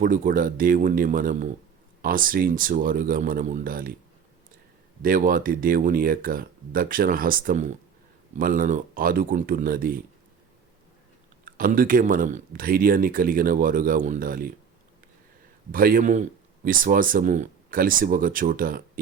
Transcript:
ఎప్పుడు కూడా దేవుణ్ణి మనము ఆశ్రయించువారుగా మనం ఉండాలి. దేవాతి దేవుని యొక్క దక్షిణ హస్తము మనలను ఆదుకుంటున్నది. అందుకే మనం ధైర్యాన్ని కలిగిన వారుగా ఉండాలి. భయము విశ్వాసము కలిసి ఒక చోట.